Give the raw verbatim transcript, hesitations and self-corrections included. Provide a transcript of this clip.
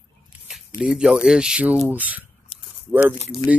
Leave your issues wherever you leave.